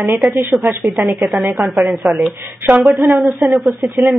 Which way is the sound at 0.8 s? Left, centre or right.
Centre.